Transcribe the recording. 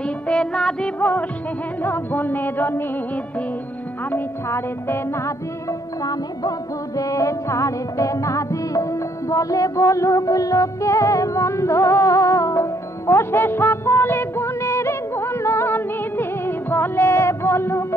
ছাড়িতে নারী বসেন গুণের নিধি, আমি ছাড়িতে নারী প্রাণে বধুরে ছাড়িতে নারী, বলে বলুক লোকে মন্দ, ও সে সকল গুণের গুণ নিধি, বলে বলুক।